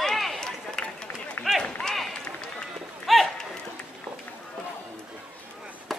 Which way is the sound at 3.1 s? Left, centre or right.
Centre.